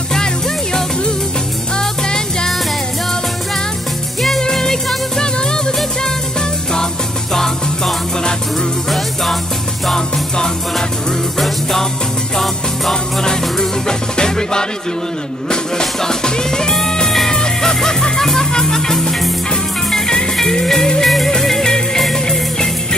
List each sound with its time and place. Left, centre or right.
1.8 s music: centre
4.4 s music: centre
7.3 s music: centre
12.9 s music: centre